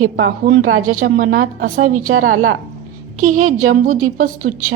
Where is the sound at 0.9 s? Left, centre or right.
Right.